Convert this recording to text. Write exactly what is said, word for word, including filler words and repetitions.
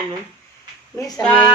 Ano? Minsan may.